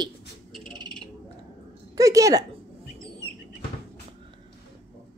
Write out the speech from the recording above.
Go get it.